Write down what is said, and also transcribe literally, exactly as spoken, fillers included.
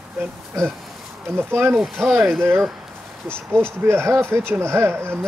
And, and the final tie there was supposed to be a half hitch and a half, and